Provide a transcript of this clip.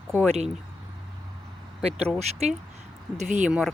Корінь петрушки, 2 морквини.